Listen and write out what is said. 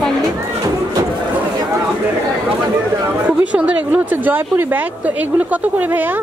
খুবই সুন্দর। এগুলো হচ্ছে জয়পুরি ব্যাগ। তো এগুলো কত করে ভাইয়া?